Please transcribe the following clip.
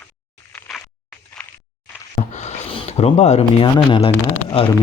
ரொம்ப அருமையான நிலங்க. அருமையான.